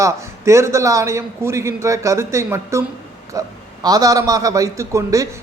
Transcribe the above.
தேர்தல் ஆணையம் கூறுகின்ற கருத்தை மட்டும் ஆதாரமாக வைத்துக்கொண்டு.